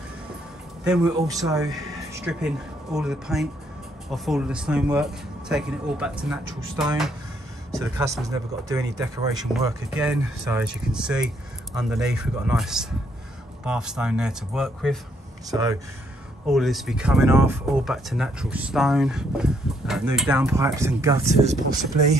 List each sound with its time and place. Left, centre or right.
1.2 s speech: centre
16.4 s speech: centre
21.3 s speech: right